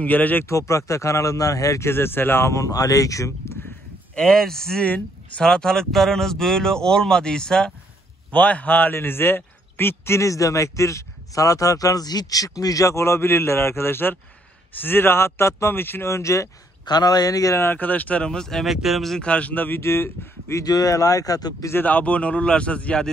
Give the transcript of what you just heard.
Gelecek Toprakta kanalından herkese selamun aleyküm. Eğer sizin salatalıklarınız böyle olmadıysa vay halinize, bittiniz demektir. Salatalıklarınız hiç çıkmayacak olabilirler arkadaşlar. Sizi rahatlatmam için önce kanala yeni gelen arkadaşlarımız emeklerimizin karşında videoya like atıp bize de abone olurlarsa ziyade.